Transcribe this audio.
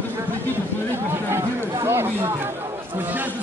Прийти, посмотреть, пофотографировать, все увидите. Вот сейчас.